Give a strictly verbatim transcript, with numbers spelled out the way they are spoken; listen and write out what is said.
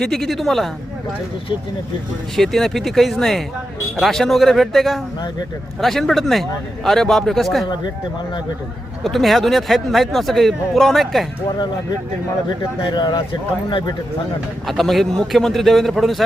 शेती किती तुम्हाला? कशाची शेती नाही, शेती. शेती नाही, फिती काहीच नाही. राशन वगैरे भेटते का? नाही भेटत. राशन भेटत नाही? अरे बापरे, कसं काय? पोराला भेटते, मला नाही भेटत. का तुम्ही ह्या दुनियात आहेत नाहीत ना, असं काही पुरावा नाही काय? पोराला भेटते, मला भेटत नाही. रा- राशन कमून नाही भेटत, सांगा ना. आता मग हे मुख्यमंत्री देवेंद्र फडणवीस.